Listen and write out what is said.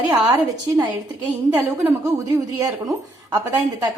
ஆற வச்சு நான் எடுத்திருக்கேன். இந்த அளவுக்கு நமக்கு உதிரி உதிரியா இருக்கணும். அப்பதான் இந்த